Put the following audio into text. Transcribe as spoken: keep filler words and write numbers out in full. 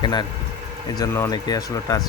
না আর কি, এই জন্য অনেকে আসলে টাচ।